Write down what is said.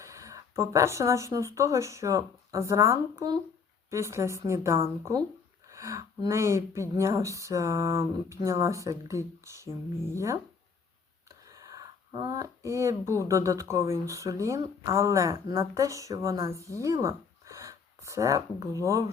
По-перше, почну з того, що зранку, після сніданку, у неї піднялася глікемія, і був додатковий інсулін, але на те, що вона з'їла, це було.